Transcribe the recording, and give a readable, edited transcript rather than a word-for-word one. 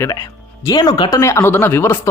ಏನು ಘಟನೆ ಅನ್ನೋದನ್ನ ವಿವರಿಸ್ತಾ.